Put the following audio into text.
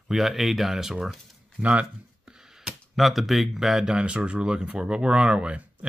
We got a dinosaur. Not the big bad dinosaurs we're looking for, but we're on our way.